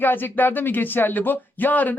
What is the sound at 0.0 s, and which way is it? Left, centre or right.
A woman's voice, left.